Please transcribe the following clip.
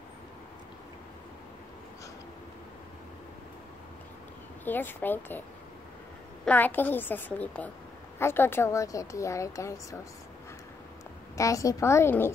He just fainted. No, I think he's just sleeping. Let's go to look at the other dinosaurs. Guys, he probably needs.